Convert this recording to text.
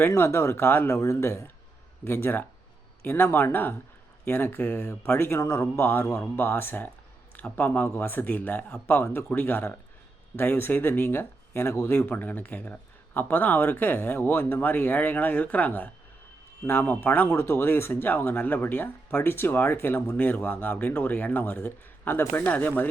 பெண் வந்து அவர் காலில் விழுந்து கெஞ்சறா. என்னம்மான்னா, எனக்கு படிக்கணும்னு ரொம்ப ஆர்வம், ரொம்ப ஆசை, அப்பா அம்மாவுக்கு வசதி இல்லை, அப்பா வந்து குடிகாரர், தயவுசெய்து நீங்கள் எனக்கு உதவி பண்ணுங்கன்னு கேட்குறார். அப்போ தான் அவருக்கு, ஓ, இந்த மாதிரி ஏழைங்களாம் இருக்கிறாங்க, நாம் பணம் கொடுத்து உதவி செஞ்சு அவங்க நல்லபடியாக படித்து வாழ்க்கையில் முன்னேறுவாங்க அப்படின்ற ஒரு எண்ணம் வருது. அந்த பெண்ணை அதே மாதிரி.